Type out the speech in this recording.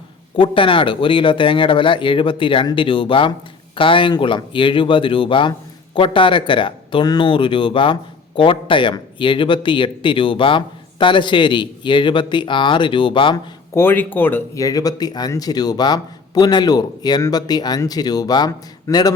കുട്ടനാട് ഒരു കിലോ തേങ്ങയുടെ വില 72 രൂപ. കായംകുളം 70 രൂപ. കൊട്ടാരക്കര 90 രൂപ. കോട്ടയം 78 രൂപ. തലശ്ശേരി 76 രൂപ. കോഴിക്കോട് 75 രൂപ. പുനലൂർ 85 രൂപ.